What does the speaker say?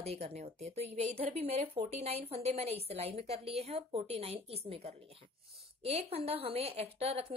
करने होते हैं। तो ये इधर भी मेरे 49 फंदे मैंने इस सिलाई में कर लिए हैं और 49 इसमें कर लिए हैं। एक फंदा हमें एक्स्ट्रा रखना।